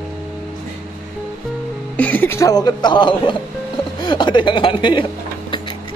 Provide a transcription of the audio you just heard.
Ketawa-ketawa. Ada yang aneh ya.